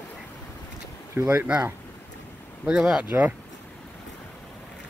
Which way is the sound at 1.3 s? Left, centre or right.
Right.